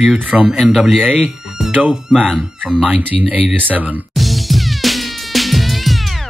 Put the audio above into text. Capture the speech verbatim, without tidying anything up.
From N W A, Dope Man from nineteen eighty-seven.